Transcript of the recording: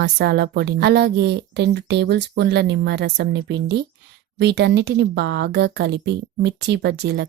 మసాలా పొడిని, అలాగే 2 టేబుల్ స్పూన్ల నిమ్మరసంని పిండి వీటన్నిటిని బాగా కలిపి మిర్చి బజ్జీల.